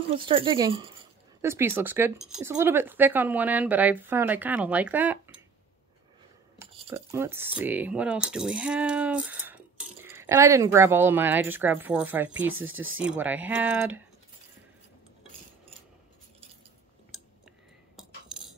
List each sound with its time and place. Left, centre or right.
0.1 s speech: centre
6.6 s speech: centre
12.6 s speech: right
13.0 s speech: centre